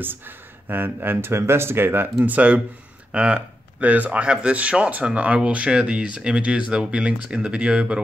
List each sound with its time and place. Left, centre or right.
0.7 s speech: right
2.2 s speech: right